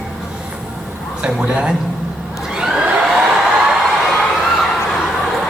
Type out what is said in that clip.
ใส่หมูแดง